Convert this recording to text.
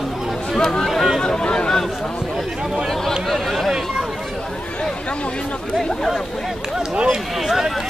Estamos viendo que se.